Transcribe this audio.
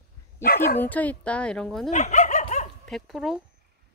잎이 뭉쳐있다 이런 거는 100%